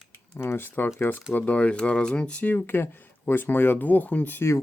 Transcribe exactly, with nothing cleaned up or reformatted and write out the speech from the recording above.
Ось так я складаю зараз унцівки. Ось моя двохунцівка.